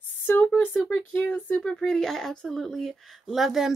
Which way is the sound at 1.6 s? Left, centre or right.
Centre.